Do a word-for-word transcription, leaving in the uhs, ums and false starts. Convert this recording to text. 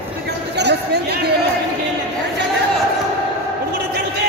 Spin तो खेल।